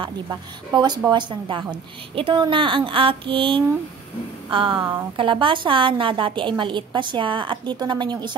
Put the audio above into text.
Di ba? Bawas-bawas ng dahon. Ito na ang aking kalabasa na dati ay maliit pa siya. At dito naman yung isa.